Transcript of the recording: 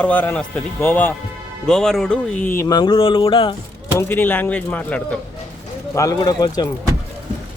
కార్వార్ అని వస్తుంది. గోవా రోడ్డు. ఈ మంగళూరు వాళ్ళు కూడా కొంకణి లాంగ్వేజ్ మాట్లాడతారు. వాళ్ళు కూడా కొంచెం.